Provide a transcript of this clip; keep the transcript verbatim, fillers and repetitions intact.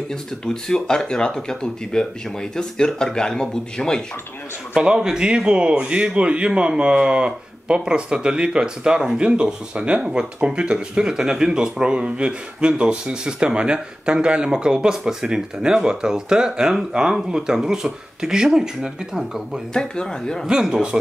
Institucijų, ar yra tokia tautybė žemaitis ir ar galima būt žemaičiu. Palaukit, jeigu, jeigu imam paprastą dalyką, atsidarom Windowsus, ane, vat kompiuteris turit, ane, Windows, pro, Windows sistemą, ane, ten galima kalbas pasirinkti, ane, vat L T, N, anglų, ten rusų, taigi žemaičių netgi ten kalba yra. Taip, yra, yra. Windowsuose.